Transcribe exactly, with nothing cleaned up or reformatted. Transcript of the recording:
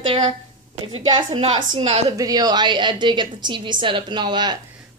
There. If you guys have not seen my other video, I, I did get the T V set up and all that.